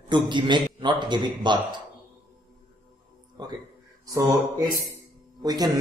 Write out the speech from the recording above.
To make not give it birth. Okay, so it's we can.